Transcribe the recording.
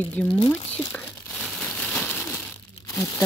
Бегемотик. Вот.